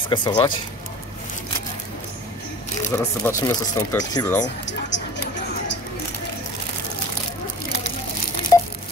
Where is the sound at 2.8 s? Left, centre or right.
Centre.